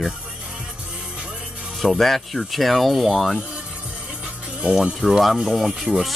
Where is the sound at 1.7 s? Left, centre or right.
Centre.